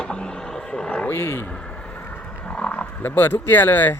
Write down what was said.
โอ้โห ระเบิดทุกเกียร์เลย